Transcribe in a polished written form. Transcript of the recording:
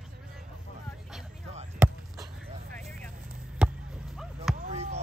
Come on, All right, here we go. No free ball.